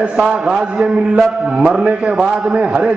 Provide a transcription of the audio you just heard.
ऐसा गाजी मिल्लत मरने के बाद में हर।